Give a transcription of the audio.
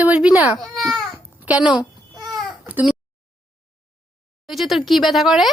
বসবি না কেন? তুমি হয়েছে তোর কি ব্যথা করে?